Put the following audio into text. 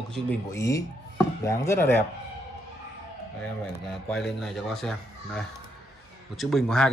Chiếc bình của Ý, dáng rất là đẹp. Đây, em phải quay lên này cho các bác xem. Đây, một chiếc bình có hai.